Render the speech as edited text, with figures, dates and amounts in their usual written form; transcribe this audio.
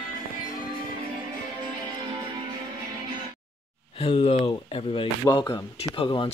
Hello everybody, welcome to Pokemon